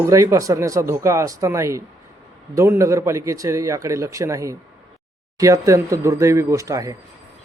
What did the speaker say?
रोगराई पसरण्याचा धोका असतानाही दौंड नगरपालिकेचे याकडे लक्ष नाही, ही अत्यंत दुर्दैवी गोष्ट आहे.